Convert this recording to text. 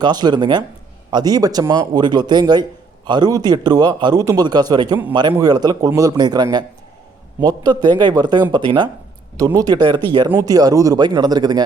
காசுல இருந்துங்க அதிகபட்சமாக ஒரு கிலோ தேங்காய் 68 ரூபா 69 காசு வரைக்கும் மறைமுக ஏலத்தில் கொள்முதல் பண்ணியிருக்கிறாங்க. மொத்த தேங்காய் வர்த்தகம் பார்த்தீங்கன்னா 98,260 ரூபாய்க்கு நடந்திருக்குதுங்க.